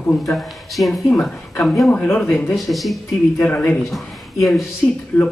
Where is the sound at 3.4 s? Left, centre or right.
Centre.